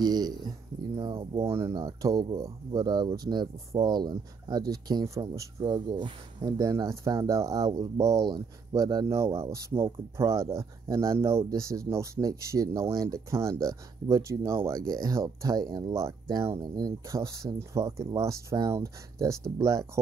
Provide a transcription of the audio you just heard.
Yeah, you know, born in October, but I was never falling. I just came from a struggle, and then I found out I was balling. But I know I was smoking Prada, and I know this is no snake shit, no anaconda. But you know I get held tight and locked down and in cuffs and fucking lost found. That's the black hole.